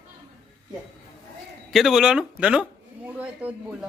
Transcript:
કે તો બોલવાનું ધનુ? મૂડ હોય તો જ બોલો.